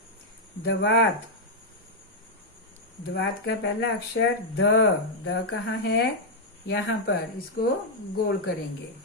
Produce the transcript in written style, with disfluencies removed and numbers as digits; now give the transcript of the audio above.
दवात, दवात का पहला अक्षर the, the कहाँ है? यहाँ पर, इसको गोल करेंगे।